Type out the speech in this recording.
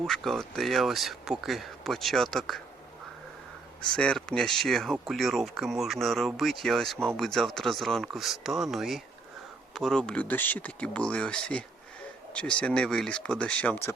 От я ось поки початок серпня, ще окуліровки можна робити. Я ось, мабуть, завтра зранку встану і пороблю. Дощі такі були ось і щось я не виліз по дощам. Це.